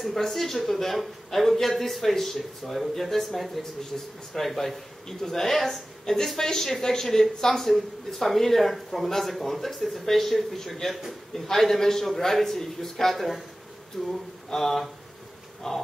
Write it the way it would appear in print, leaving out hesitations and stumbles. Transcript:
Procedure to them, I would get this phase shift. So I would get S matrix, which is described by e to the S. And this phase shift actually something it's familiar from another context. It's a phase shift which you get in high dimensional gravity if you scatter two